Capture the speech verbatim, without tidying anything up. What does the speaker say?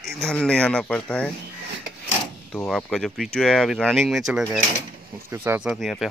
इधर ले आना पड़ता है। तो आपका जो P T O है अभी रनिंग में चला जाएगा। उसके साथ साथ यहाँ पे।